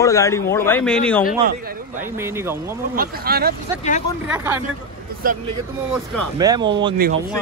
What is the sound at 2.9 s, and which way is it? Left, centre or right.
Speech, right.